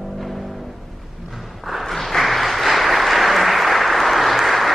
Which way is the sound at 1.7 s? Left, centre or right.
Centre.